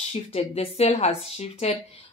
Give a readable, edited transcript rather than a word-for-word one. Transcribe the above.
Shifted. The sale has shifted.